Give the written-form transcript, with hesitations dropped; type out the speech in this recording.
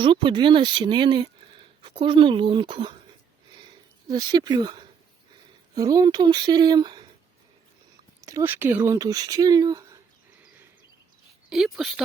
По дві насінини в кожну лунку. Засиплю ґрунтом сирим, трошки ґрунту щільну і поставлю.